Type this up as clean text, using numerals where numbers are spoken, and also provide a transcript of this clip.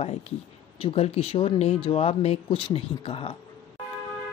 पाएगी। जुगल किशोर ने जवाब में कुछ नहीं कहा।